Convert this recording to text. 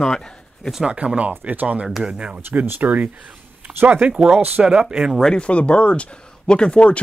It's not coming off. It's on there good now. It's good and sturdy. So I think we're all set up and ready for the birds. Looking forward to